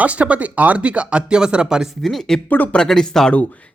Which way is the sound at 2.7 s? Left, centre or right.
Centre.